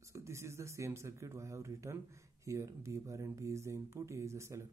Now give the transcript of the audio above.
So this is the same circuit I have written here. B bar and B is the input, A is the select.